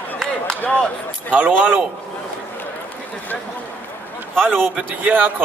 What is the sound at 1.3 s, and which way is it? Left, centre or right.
Speech, centre.